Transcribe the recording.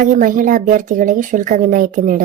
ಹಾಗೆ ಮಹಿಳಾ ಅಭ್ಯರ್ಥಿಗಳಿಗೆ ಶುಲ್ಕ ವಿನಾಯಿತಿ.